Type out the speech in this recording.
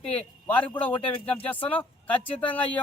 వారికి కూడా ఒకటే విజ్ఞప్తి చేస్తాను. ఖచ్చితంగా ఈ